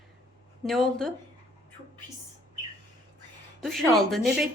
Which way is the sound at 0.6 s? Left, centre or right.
Centre.